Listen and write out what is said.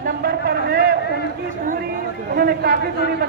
Number पर है। उनकी दूरी, उन्होंने काफी दूरी।